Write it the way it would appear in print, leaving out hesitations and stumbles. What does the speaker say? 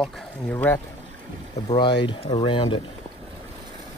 And you wrap the braid around it.